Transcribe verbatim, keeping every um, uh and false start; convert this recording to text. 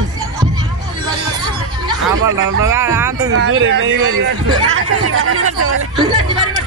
আবার আনতে দূরে।